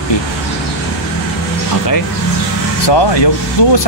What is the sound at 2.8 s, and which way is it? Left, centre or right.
Speech, left.